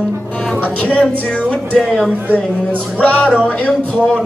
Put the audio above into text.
I can't do a damn thing that's right or important.